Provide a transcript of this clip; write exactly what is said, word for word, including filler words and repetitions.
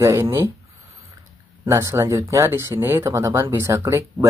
Ini. Nah, selanjutnya di sini teman-teman bisa klik.